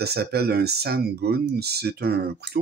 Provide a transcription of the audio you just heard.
Ça s'appelle un Sangun. C'est un couteau